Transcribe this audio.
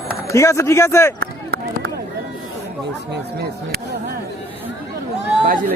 ঠিক আছে, ঠিক আছে। Miss miss miss miss. বাজি।